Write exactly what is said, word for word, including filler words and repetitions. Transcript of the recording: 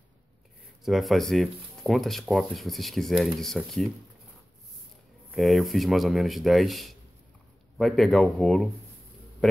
Você vai fazer quantas cópias vocês quiserem disso aqui. É, eu fiz mais ou menos dez. Vai pegar o rolo.